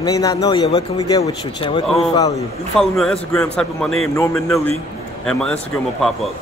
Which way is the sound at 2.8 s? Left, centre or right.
Centre.